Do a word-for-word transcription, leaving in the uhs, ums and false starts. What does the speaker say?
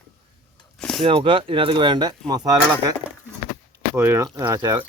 ഇനി നമുക്ക് ഇതിനകത്തേക്ക് വേണ്ട മസാലകളൊക്കെ ഒഴിയണം. ആ, ചേർ.